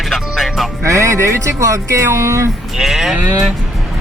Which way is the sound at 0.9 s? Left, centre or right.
Right.